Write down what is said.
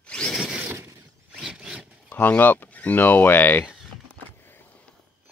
Hung up? No way.